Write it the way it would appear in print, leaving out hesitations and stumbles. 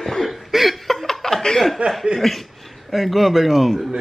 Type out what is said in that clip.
I ain't going back home.